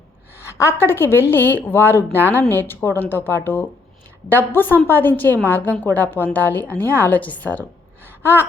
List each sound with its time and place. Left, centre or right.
0.3 s a woman's voice: left